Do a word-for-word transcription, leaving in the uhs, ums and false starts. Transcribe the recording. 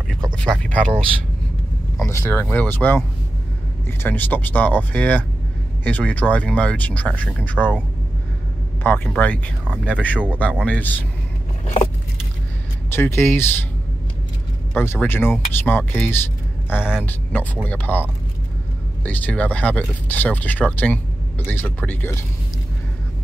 You've got the flappy paddles on the steering wheel as well. You can turn your stop start off here. Here's all your driving modes and traction control. Parking brake, I'm never sure what that one is. Two keys, both original smart keys, and not falling apart. These two have a habit of self-destructing, but these look pretty good.